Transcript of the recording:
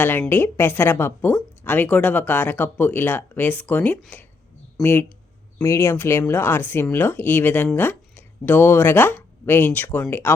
అండి పెసరపప్పు, అవి కూడా ఒక అరకప్పు ఇలా వేసుకొని మీడియం ఫ్లేమ్లో ఆర్ సిమ్లో ఈ విధంగా దోరగా వేయించుకోండి.